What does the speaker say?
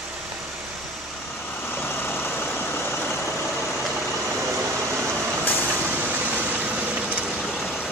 (no speech)